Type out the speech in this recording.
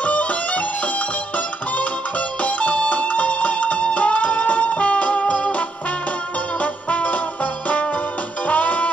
(no speech)